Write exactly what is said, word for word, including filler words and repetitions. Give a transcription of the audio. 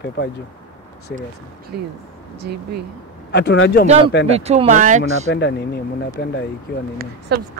Paper juu. Seriously. Please, J B. Ah, tunajua mnapenda Don't be too much. Mnapenda nini? Mnapenda ikiwa nini? Subscribe.